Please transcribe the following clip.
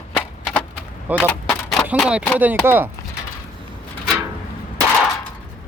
거기다 평탄하게 펴야 되니까.